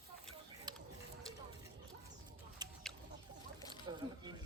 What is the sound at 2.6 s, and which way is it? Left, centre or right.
Chicken, centre.